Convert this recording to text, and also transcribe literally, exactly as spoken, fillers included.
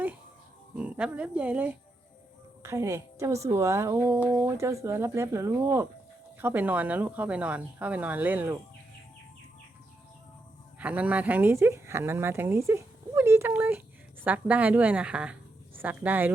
รับเล็บใหญ่เลย ใครเนี่ยเจ้าสัว โอ้ เจ้าสัวรับเล็บเหรอลูก เข้าไปนอนนะลูก เข้าไปนอน เข้าไปนอนเล่นลูก หันมันมาทางนี้สิ หันมันมาทางนี้สิอู้ดีจังเลย ซักได้ด้วยนะคะ ซักได้ด้วย